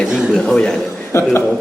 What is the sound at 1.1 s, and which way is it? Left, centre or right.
Speech, left.